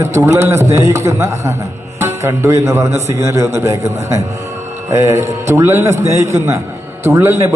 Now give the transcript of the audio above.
തുള്ളലിനെ സ്നേഹിക്കുന്ന കണ്ടു എന്ന് പറഞ്ഞ സിഗ്നൽ വന്ന് ബേക്കുന്ന തുള്ളലിനെ സ്നേഹിക്കുന്ന, തുള്ളലിനെ.